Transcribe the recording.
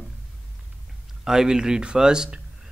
I will read first.